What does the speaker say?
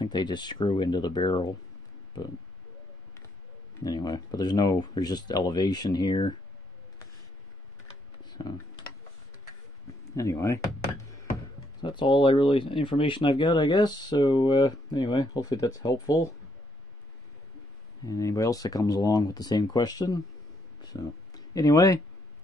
think they just screw into the barrel, but anyway, but there's just elevation here. So anyway, that's all I really information I've got, I guess. So anyway, hopefully that's helpful. And anybody else that comes along with the same question. So anyway,